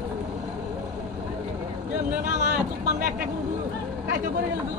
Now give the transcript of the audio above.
কেমনে না তুফান একটা কাইতে করে গেলে।